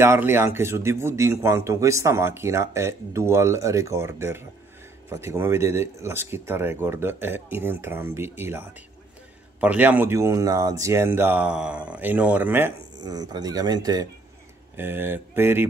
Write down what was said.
Anche su DVD, in quanto questa macchina è dual recorder. Infatti, come vedete, la scritta record è in entrambi i lati. Parliamo di un'azienda enorme, praticamente per i